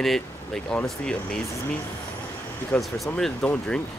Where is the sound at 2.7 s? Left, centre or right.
Centre.